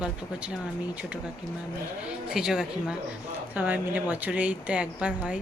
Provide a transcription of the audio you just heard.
গল্প করছিলাম আমি, ছোটো কাকিমা, সেজো কাকিমা সবাই মিলে। বছরেই তো একবার হয়।